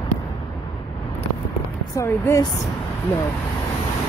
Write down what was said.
Sorry, this, no.